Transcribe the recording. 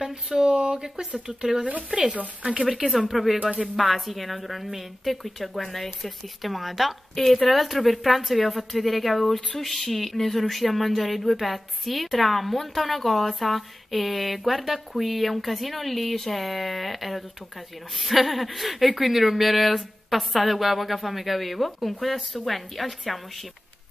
Penso che queste sono tutte le cose che ho preso, anche perché sono proprio le cose basiche naturalmente. Qui c'è Gwenda che si è sistemata. E tra l'altro per pranzo vi avevo fatto vedere che avevo il sushi, ne sono uscita a mangiare due pezzi. Tra monta una cosa e guarda qui, è un casino lì, cioè era tutto un casino. E quindi non mi era passata quella poca fame che avevo. Comunque adesso Wendy, alziamoci.